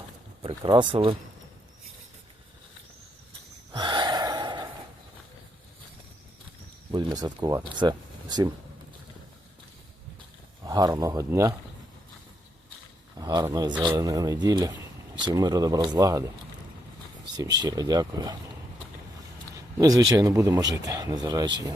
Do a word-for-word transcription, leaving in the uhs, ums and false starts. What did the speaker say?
Прикрасили. Будемо святкувати. Все. Всім гарного дня, гарної зеленої неділі, всім миру, добра, злагоди. Всім щиро дякую. Ну і, звичайно, будемо жити, незважаючи ні